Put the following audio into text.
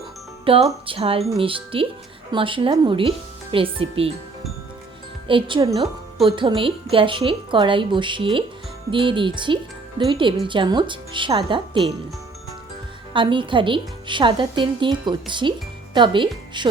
টক ঝাল মিষ্টি মশলা মুড়ির রেসিপি। এর জন্য প্রথমেই গ্যাসে কড়াই বসিয়ে দিয়ে দিয়েছি 2 টেবিল চামচ সাদা তেল। আমি এখানে সাদা তেল দিয়ে করছি, তবে।